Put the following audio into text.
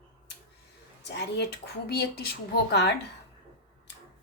Chariot খুবই একটি শুভ card.